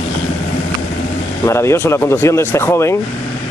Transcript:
Maravilloso la conducción de este joven.